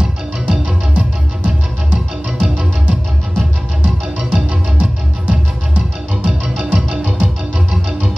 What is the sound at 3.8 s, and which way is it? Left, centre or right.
Music, right.